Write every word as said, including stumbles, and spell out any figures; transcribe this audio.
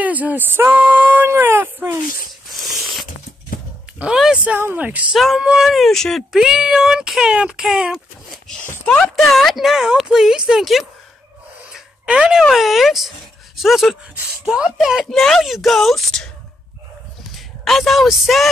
Is a song reference. I sound like someone who should be on Camp Camp. Stop that now, please. Thank you. Anyways, so that's what. Stop that now, you ghost. As I was saying.